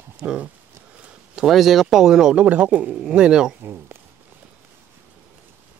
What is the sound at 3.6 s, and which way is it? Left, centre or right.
Speech, right.